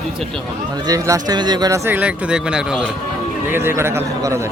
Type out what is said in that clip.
দুই চারটে হবে। মানে যে লাস্ট টাইমে যে কয়টা আছে এগুলো একটু দেখবেন এক নজরে, দেখে যে কয়টা কালেকশন করা যায়।